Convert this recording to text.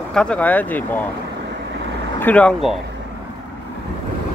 가져가야지 뭐 필요한 거.